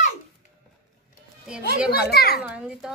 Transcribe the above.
তেল দিয়ে ভালো করে ময়ান দিতে হবে।